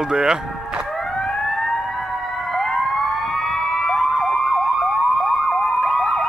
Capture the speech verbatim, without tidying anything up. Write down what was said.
Det.